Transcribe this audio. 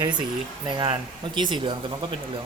ช้สีในงานเมื่อกี้สีเหลืองแต่มันก็เป็นเหลือง